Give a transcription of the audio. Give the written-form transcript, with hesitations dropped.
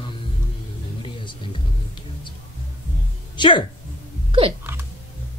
What do you guys think? Sure. Good.